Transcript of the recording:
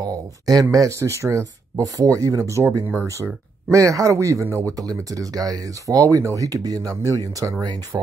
And matched his strength before even absorbing Mercer. Man, how do we even know what the limit to this guy is? For all we know, he could be in a million ton range for